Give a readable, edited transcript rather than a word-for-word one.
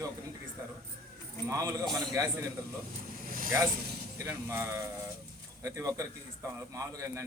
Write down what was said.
ఒక్కరింటికి ఇస్తారు. మామూలుగా మన గ్యాస్ సిలిండర్లో గ్యాస్ సిలిండర్ ప్రతి ఒక్కరికి ఇస్తా ఉన్నారు. మామూలుగా ఏంటంటే.